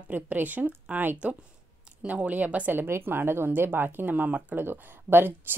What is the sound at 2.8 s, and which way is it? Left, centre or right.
Speech, right.